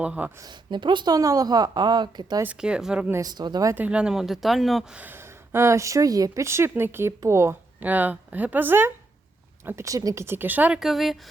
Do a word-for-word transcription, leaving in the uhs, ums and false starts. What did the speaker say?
Не просто аналога, а китайське виробництво. Давайте глянемо детально, е, що є. Підшипники по е, Г П З, підшипники тільки шарикові.